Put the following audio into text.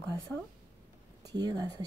가서 뒤에 가서.